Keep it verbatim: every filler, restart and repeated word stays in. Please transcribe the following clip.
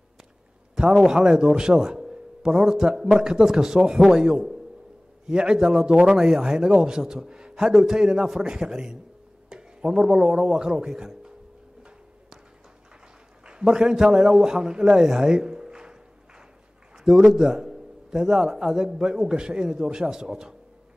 Taana waxaan leeyahay doorashada bal horta marka dadka soo xulayo iyo cidda la dooranaya haynaga hubsato, hadhowta inaynaan fardhex ka qarinin oo marba la odhan waa kaloo kii kale. Marka intaa la idhaha, waxaan leeyahay dowladda dadaal adag bay u gashay inay doorashada socoto.